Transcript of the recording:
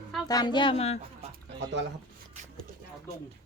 ตามย่ามา ขอตัวแล้วครับ เอาดง